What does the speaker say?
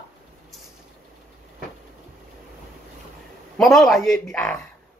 Mama bayebi ah.